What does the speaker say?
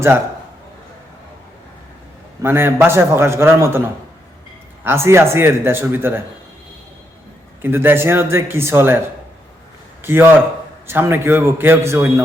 যার, মানে ভাষায় প্রকাশ গরার মতো ন। আছি, আছি এর দেশর ভিতরে। কিন্তু দেশ ইয়ানত যে কি চলের, কি অর, সামনে কি অইবো, কেউ কিছু হইত ন।